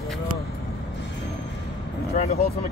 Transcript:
You trying to hold some